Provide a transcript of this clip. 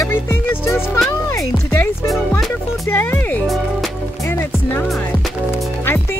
Everything is just fine. Today's been a wonderful day. And it's not. I think.